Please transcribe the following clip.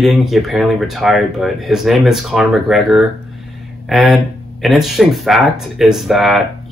He apparently retired, but his name is Conor McGregor. And an interesting fact is that